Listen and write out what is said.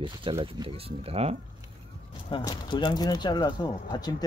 위해서 잘라주면 되겠습니다. 도장지는 잘라서 받침대.